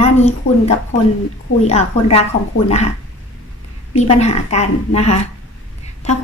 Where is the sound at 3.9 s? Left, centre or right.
Centre.